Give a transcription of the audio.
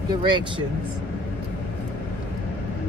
Directions.